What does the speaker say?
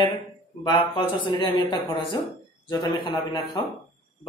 বা কল চচনিৰে আমি এটা ঘৰ সাজো, য'ত আমি খানা পিনা খাওঁ।